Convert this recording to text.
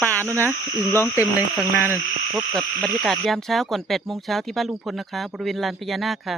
ป่านู่นนะอึ่งร้องเต็มเลยฝั่งนาน่ะพบกับบรรยากาศยามเช้าก่อน8 โมงเช้าที่บ้านลุงพลนะคะ บริเวณลานพญานาคค่ะ